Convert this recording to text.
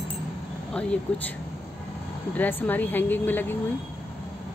और ये कुछ ड्रेस हमारी हैंगिंग में लगी हुई।